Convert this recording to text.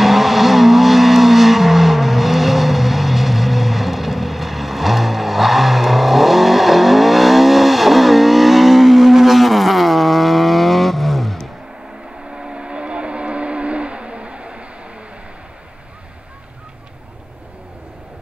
(no speech)